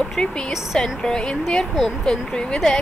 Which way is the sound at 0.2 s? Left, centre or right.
Centre.